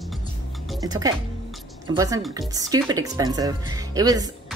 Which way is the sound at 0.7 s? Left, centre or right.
Centre.